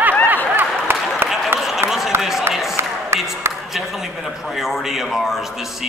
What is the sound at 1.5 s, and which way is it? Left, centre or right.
Run, centre.